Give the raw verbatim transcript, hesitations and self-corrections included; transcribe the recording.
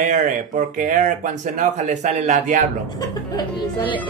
R, porque R cuando se enoja le sale la diablo. Le sale.